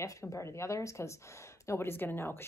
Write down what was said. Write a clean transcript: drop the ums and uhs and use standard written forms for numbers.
Compared to the others, because nobody's gonna know because